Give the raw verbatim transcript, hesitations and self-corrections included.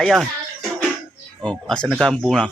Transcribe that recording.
Ayan. Oh, asa nagambo na?